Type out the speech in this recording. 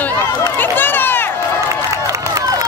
Get through there!